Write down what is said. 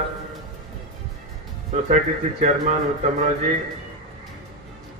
सोसायटीचे चेअरमन उत्तमरावजी.